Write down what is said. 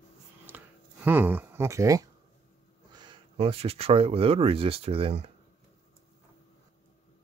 Okay. Well, let's just try it without a resistor then.